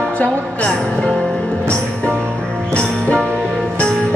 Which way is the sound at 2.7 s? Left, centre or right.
Left.